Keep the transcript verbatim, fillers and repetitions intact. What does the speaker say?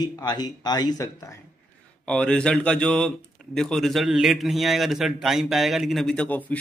आ ही आ ही सकता है। और रिज़ल्ट का जो देखो, रिज़ल्ट लेट नहीं आएगा, रिज़ल्ट टाइम पे आएगा, लेकिन अभी तक ऑफिशियल।